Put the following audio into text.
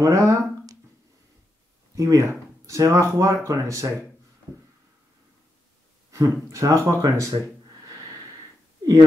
Morada. Y mira, se va a jugar con el 6. Se va a jugar con el 6. Y